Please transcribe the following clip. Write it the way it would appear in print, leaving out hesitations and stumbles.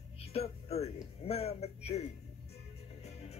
Step 3, Mayor McCheese.